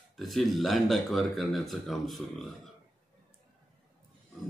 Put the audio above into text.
त्याची land acquire करण्याचं काम सुरू झालं.